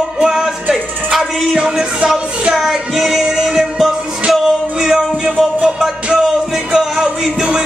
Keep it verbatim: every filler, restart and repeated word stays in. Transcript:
Where I stay. I be on the south side, getting in and busting slow. We don't give a fuck about drugs, nigga. How we do it.